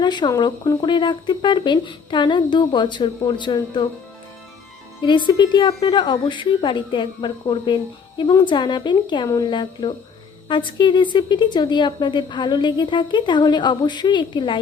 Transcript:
সংরক্ষণ করে রাখতে পারবেন টানা 2 বছর পর্যন্ত। রেসিপিটি আপনারা অবশ্যই বাড়িতে একবার করবেন এবং জানাবেন কেমন লাগলো। আজকের রেসিপিটি যদি আপনাদের ভালো লেগে থাকে তাহলে অবশ্যই একটি লাইক।